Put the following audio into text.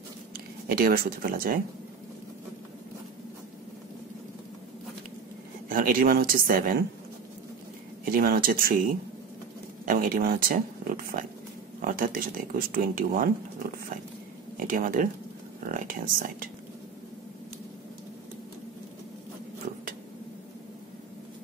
এটি আবার সূত্রে ফেলা যায়। এখন এটির মান হচ্ছে 7, এটির মান হচ্ছে 3 এবং এটির মান হচ্ছে √5, অর্থাৎ 3 21 21 √5। এটি আমাদের right hand side proved.